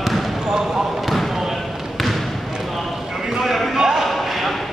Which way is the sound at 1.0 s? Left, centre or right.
Centre.